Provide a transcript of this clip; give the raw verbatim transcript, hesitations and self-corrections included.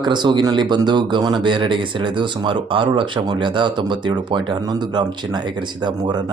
ಸೋಗಿನಲ್ಲಿ ಬಂದು ಗಮನ ಬೇರೆಡೆಗೆ ಸೆಳೆದು ಸುಮಾರು ಆರು ಲಕ್ಷ ಮೌಲ್ಯದ ತೊಂಬತ್ತೇಳು ಪಾಯಿಂಟ್ ಹನ್ನೊಂದು ಗ್ರಾಂ ಚಿನ್ನ ಎಗರಿಸಿದ ಮೂವರನ್ನ.